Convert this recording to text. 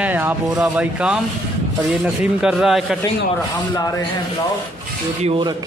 यहाँ पर हो रहा भाई काम और ये नसीम कर रहा है कटिंग और हम ला रहे हैं ब्लॉक जो कि वो रखे।